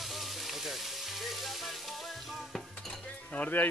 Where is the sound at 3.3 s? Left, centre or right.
Left.